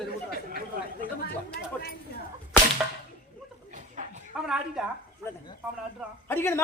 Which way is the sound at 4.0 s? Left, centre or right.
Right.